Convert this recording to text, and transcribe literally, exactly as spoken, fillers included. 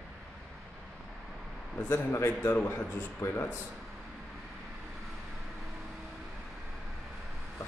مازال هنا غيداروا واحد جوج بويلات.